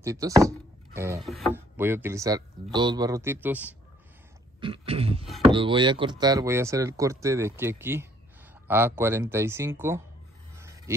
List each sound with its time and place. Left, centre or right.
0.0 s speech: centre
4.6 s speech: centre
10.5 s a sound: centre